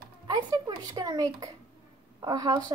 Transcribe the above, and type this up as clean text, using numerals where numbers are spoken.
I think we're just gonna make our house.